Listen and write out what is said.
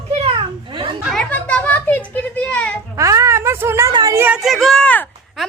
এরপর দেবো ফিচকিরি দিয়ে। হ্যাঁ, আমার সোনা দাঁড়িয়ে আছে গো।